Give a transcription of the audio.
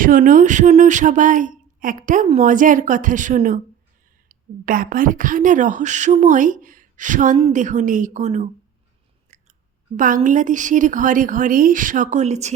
শোনো শোনো সবাই, একটা মজার কথা শোনো। ব্যাপারখানা রহস্যময়, সন্দেহ নেই কোনো। বাংলাদেশের ঘরে ঘরে সকল।